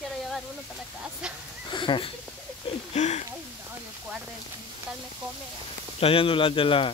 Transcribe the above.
Quiero llevar uno para la casa. Ay, no, yo guarde, tal me come. Está haciendo las de la.